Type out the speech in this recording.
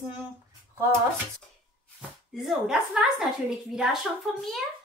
Rost. So, das war's natürlich wieder schon von mir.